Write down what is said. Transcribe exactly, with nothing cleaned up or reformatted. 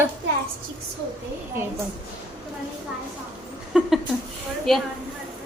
Plastics होते. हे बघ. तुम्हाला काय सांगू? ये.